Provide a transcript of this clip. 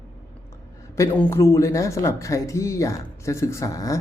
เป็นองค์ครูเลยนะสำหรับใครที่อยากจะศึกษา